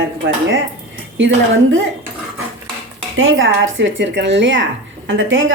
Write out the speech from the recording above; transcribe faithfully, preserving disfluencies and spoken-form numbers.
இருக்குது பாருங்கள். இதில் வந்து தேங்காய் அரைச்சி வச்சுருக்கிறேன் இல்லையா, அந்த தேங்காய்.